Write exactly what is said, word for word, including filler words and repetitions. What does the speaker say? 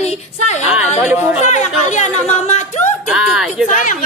Sayang kali, sayang kali anak mama. Cup, cup, cup, cup, sayang.